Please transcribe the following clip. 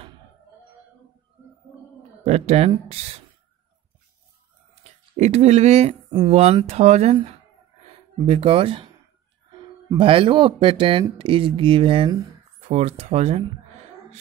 Patent, it will be 1000 because value of patent is given 4000.